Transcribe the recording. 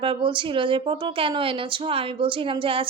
আবার বলছিল যে পটল কেন এনেছো? আমি বলছিলাম যে।